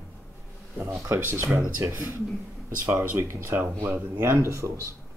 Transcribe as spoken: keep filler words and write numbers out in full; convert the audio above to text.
And our closest relative, as far as we can tell, were the Neanderthals.